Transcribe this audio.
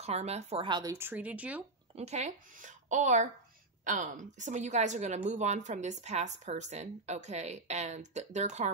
Karma for how they've treated you, okay? Or some of you guys are going to move on from this past person, okay? And their karma.